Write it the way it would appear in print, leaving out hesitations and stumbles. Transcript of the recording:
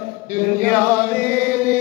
Dünya.